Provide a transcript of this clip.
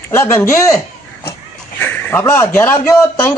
એટલે બેનજી, આપણા ઘેર આવજો. તઈ.